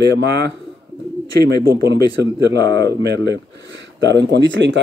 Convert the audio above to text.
Lema, cei mai buni porumbei sunt de la Merlin. Dar în condițiile în care